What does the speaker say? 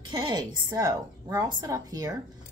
Okay, so we're all set up here.